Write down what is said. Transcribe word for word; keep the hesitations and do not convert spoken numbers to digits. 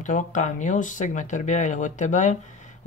المتوقعة mu، السيجما التربيعي اللي هو التباين.